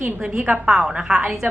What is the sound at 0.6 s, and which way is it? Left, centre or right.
Speech, centre.